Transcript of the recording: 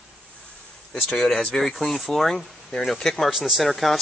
This Toyota has very clean flooring. There are no kick marks in the center console.